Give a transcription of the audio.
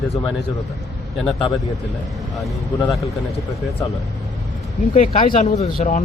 जो मॅनेजर होता यांना ताब्यात घेतलेला आहे आणि गुन्हा दाखल करण्याची प्रक्रिया चालू आहे. नेमकं हे काय चालू होतं सर?